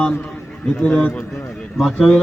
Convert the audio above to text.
घेतलेले आहेत. मागच्या वेळेला.